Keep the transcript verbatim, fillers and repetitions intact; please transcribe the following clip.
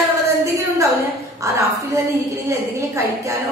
എന്തെങ്കിലും ഉണ്ടാവില്ല. ആ റാഫ്റ്റിൽ തന്നെ ഇരിക്കണമെങ്കിൽ എന്തെങ്കിലും കഴിക്കാനോ.